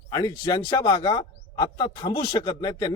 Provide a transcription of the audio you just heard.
आणि ज्यांच्या बागा आत्ता थांबू शकत नाही त्यांनी.